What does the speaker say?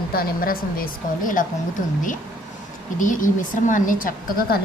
నిమ్మరసం వేసుకోవాలి. ఇలా పొంగుతుంది. ఇది ఈ మిశ్రమాన్ని చక్కగా.